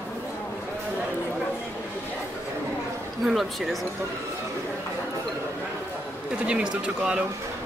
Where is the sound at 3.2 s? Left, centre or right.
Centre.